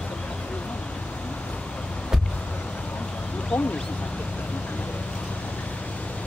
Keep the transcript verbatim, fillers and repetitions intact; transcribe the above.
Nu kommer ju som sagt upp.